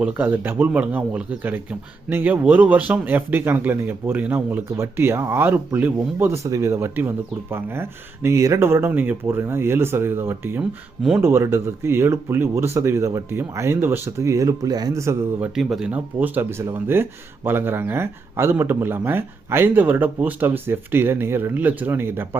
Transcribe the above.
உங்களுக்கு அது டபுள் மடங்காக உங்களுக்கு கிடைக்கும். நீங்கள் ஒரு வருஷம் எஃப்டி கணக்கில் நீங்கள் போகிறீங்கன்னா உங்களுக்கு வட்டியாக 6.9% வட்டி வந்து கொடுப்பாங்க. நீங்கள் 2 வருடம் நீங்கள் போடுறீங்கன்னா 7% வட்டியும், 3 வருடத்துக்கு 7.1% வட்டியும், 5 வருஷத்துக்கு 7.5% வட்டியும் பார்த்தீங்கன்னா போஸ்ட் ஆஃபீஸில் வந்து வழங்குறாங்க. அது மட்டும் இல்லாமல் 5 வருட போஸ்ட் ஆஃபீஸ் எஃப்டியில் நீங்கள் 2 லட்ச ரூபா நீங்கள் டெபாசிட்.